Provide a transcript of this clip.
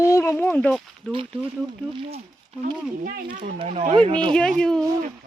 มะม่วงดก ดูดูดูดู มะม่วง ต้นน้อยๆ อุ้ยมีเยอะอยู่